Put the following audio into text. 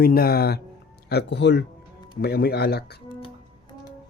Na alcohol, may amoy alak.